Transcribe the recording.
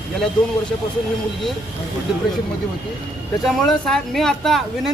गेल्या 2 वर्षापासून ही मुलगी डिप्रेशनमध्ये होती. त्याच्यामुळं साहेब, मी आता विनंती.